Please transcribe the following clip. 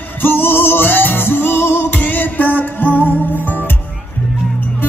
For to get back home.